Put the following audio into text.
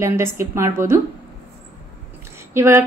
ಇಲ್ಲಾಂದರೆ ಸ್ಕಿಪ್ ಮಾಡ್ಬೋದು. ಇವಾಗ.